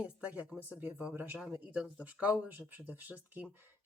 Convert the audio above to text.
Jest tak, jak my sobie wyobrażamy, idąc do szkoły, że przede wszystkim